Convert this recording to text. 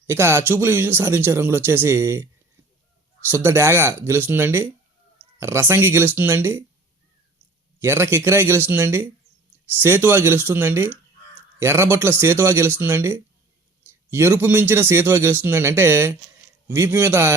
ఇక చూపులు విజయం సాధించే రంగులు వచ్చేసి శుద్ధ డేగ గెలుస్తుందండి, రసంగి గెలుస్తుందండి, ఎర్ర కిక్కిరాయి గెలుస్తుందండి, సేతువా గెలుస్తుందండి, ఎర్రబొట్ల సేతువా గెలుస్తుందండి, ఎరుపు మించిన సేతువా గెలుస్తుందండి. అంటే వీపు మీద